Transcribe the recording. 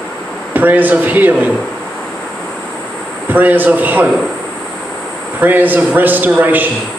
Prayers of healing, prayers of hope, prayers of restoration.